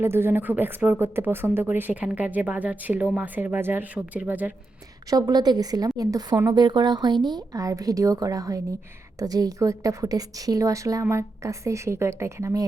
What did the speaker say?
দুজনে খুব এক্সপ্লোর করতে পছন্দ করি। সেখানকার যে বাজার ছিল, মাছের বাজার, সবজির বাজার, সবগুলোতে গেছিলাম, কিন্তু ফোনও বের করা হয়নি আর ভিডিও করা হয়নি। তো যেই কয়েকটা ফুটেজ ছিল আসলে আমার কাছে, সেই কয়েকটা এখানে আমি।